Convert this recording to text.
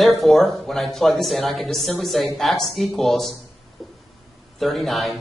Therefore, when I plug this in, I can just simply say x equals 39.